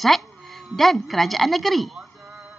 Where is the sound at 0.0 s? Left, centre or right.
Centre.